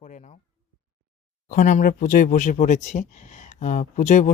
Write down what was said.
করে নাও। এখন আমরা পুজোয় বসে পড়েছি। পুজোয়।